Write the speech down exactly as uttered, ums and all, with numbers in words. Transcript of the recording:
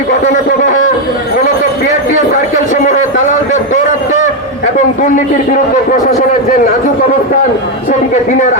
ঘটনা প্রবাহ মূলত বিআরটিএ সার্কেল সমূহে দালালদের দৌরাত্ম্য এবং দুর্নীতির বিরুদ্ধে প্রশাসনের যে নাজুক অবস্থান, সেটিকে দিনের।